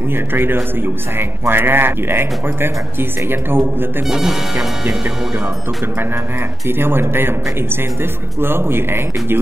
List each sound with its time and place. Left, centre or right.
0.1 s a man's voice: right
4.1 s speech: centre
6.7 s a man's voice: right